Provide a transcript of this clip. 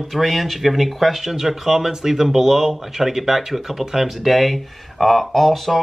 3-inch. If you have any questions or comments, leave them below. I try to get back to you a couple times a day. Also,